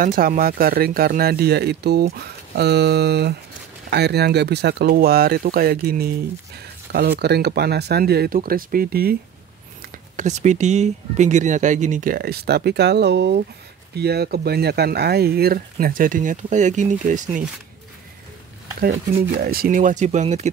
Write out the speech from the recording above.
Sama kering karena dia itu airnya nggak bisa keluar, itu kayak gini. Kalau kering kepanasan dia itu crispy di pinggirnya kayak gini guys. Tapi kalau dia kebanyakan air, nah jadinya tuh kayak gini guys nih. Kayak gini guys. Ini wajib banget kita.